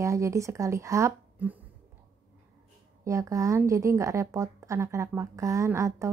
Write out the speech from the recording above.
Ya, jadi sekali hap ya kan, jadi nggak repot anak-anak makan atau.